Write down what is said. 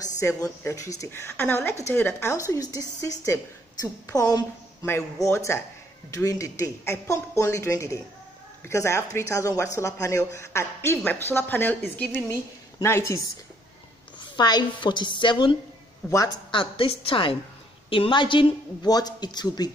7 electricity. And I would like to tell you that I also use this system to pump my water during the day. I pump only during the day because I have 3,000 watt solar panel, and if my solar panel is giving me, now it is 547 watt at this time, imagine what it will be.